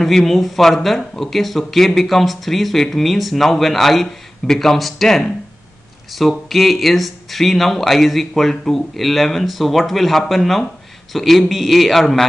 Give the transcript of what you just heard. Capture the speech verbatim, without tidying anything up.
We move further. Okay, so k becomes three, so it means now when I becomes ten, so k is three now, I is equal to eleven. So what will happen now? So A B A are